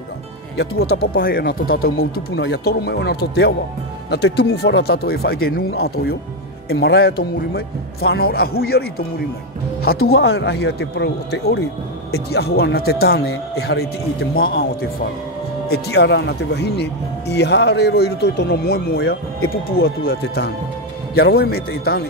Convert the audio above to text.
ʻIa tuatāpapahia nā tō tātou mau tupuna, ʻia toro mai ʻoe nā roto te ava, nā te tumu fara tātou e faʻaʻite nūnaʻa tō ʻō, e marae tō muri mai, faʻanahoraʻa hui ariʻi tō muri mai. Haʻatuhaʻaraʻahia te parau o te ʻori, e tiʻa hoʻi nā te tāne e haere i te māʻa o te fare. E tiʻa rā nā te vahine, i haere roa i roto i tōna moemoeā, e pūpū atu ia te tāne. ʻIa rave mai te tāne.